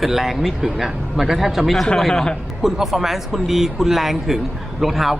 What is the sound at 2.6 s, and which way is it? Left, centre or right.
Speech, centre.